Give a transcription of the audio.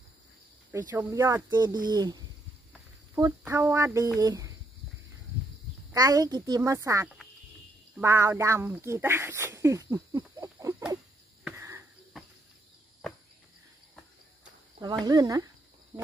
ไปชมยอดเจดีย์ พุทธวดี ไกด์กิติมศักดิ์ บ่าวดำกีตาร์คิง ระวังลื่นนะ